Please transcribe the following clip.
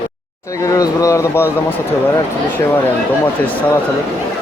Görüyoruz buralarda bazlama satıyorlar. Her türlü şey var yani. Domates, salatalık.